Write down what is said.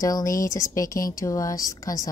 The Lord is speaking to us.